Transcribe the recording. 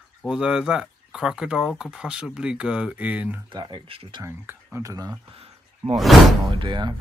Although that crocodile could possibly go in that extra tank. I don't know. Might be an idea.